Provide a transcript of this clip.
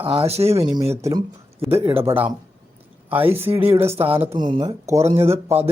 ആശയവിനിമയത്തിലും ഇത് ഇടപെടാം. ICDയുടെ സ്ഥാനത്ത് നിന്ന് കുറഞ്ഞത്